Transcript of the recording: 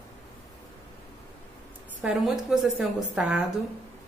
Espero muito que vocês tenham gostado.